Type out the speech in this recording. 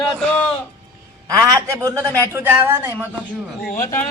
તો. હા, તે બોરનું તો મેઠું જ આવે ને, એમાં તો શું? ઓહો તાણે.